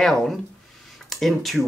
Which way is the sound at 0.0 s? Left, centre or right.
Centre.